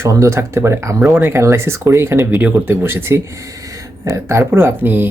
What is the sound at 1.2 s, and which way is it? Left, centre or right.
Speech, right.